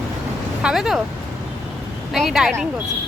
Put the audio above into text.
খাবে তো নাকি ডায়েটিং করছো?